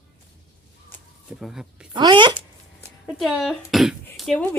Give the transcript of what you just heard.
เรียบร้อยครับ เอาเนี่ยเจอผู้